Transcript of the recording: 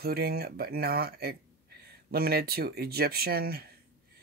Including but not limited to Egyptian.